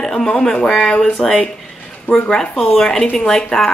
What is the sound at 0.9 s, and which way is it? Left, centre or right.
Speech, left.